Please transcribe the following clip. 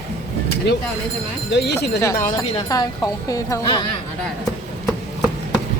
อันนี้เจ้านี้ใช่ไหม เดี๋ยว20 นาทีมาเอานะพี่นะ ใช่ของพี่ทั้งหมด ได้ได้.